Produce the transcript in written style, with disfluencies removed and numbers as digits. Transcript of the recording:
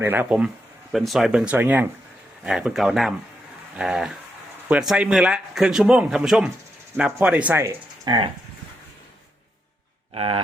นี่แหละครับผมเป็นซอยเบิงซอยแง่ง เพิ่นเก่าน้ำ เปิดใส่มือละครึ่งชั่วโมงท่านผู้ชมนับพ่อได้ใส่